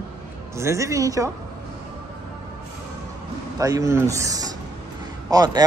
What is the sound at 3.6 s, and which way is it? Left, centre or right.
Speech, centre.